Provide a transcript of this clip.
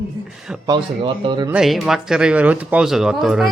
पावसाचं वातावरण नाही, मागच्या रविवारी होतं पावसाचं वातावरण.